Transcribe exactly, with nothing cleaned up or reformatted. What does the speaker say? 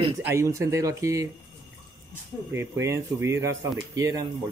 Hay un sendero aquí, que pueden subir hasta donde quieran.